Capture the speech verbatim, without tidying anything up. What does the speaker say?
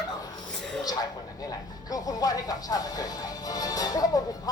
ผู้ชายคนนั้นนี่แหละ คือคุณว่านที่กลับชาติมาเกิดใหม่ ที่เขาบอกผิดพลาด